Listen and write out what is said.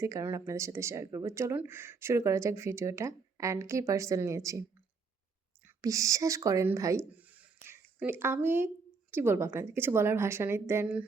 কারণ আপনাদের সাথে শেয়ার করবো। চলুন শুরু করা যাক ভিডিওটা। অ্যান্ড কী পার্সেল নিয়েছি, বিশ্বাস করেন ভাই, মানে আমি কি বলবো আপনাদের, কিছু বলার ভাষা নেই। দেন।